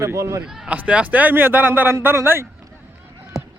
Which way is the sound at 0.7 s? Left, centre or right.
Centre.